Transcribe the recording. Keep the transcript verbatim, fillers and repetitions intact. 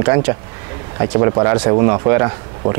Cancha. Hay que prepararse uno afuera, porque